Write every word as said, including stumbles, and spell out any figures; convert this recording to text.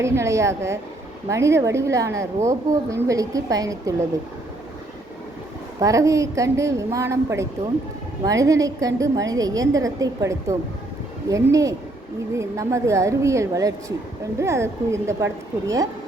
படிநிலையாக மனித வடிவிலான ரோபோ விண்வெளிக்கு பயணித்துள்ளது. பறவையைக் கண்டு விமானம் படைத்தோம், மனிதனைக் கண்டு மனித இயந்திரத்தை படைத்தோம். என்னே இது நமது அறிவியல் வளர்ச்சி என்று அதற்கு இந்த படத்துக்குரிய.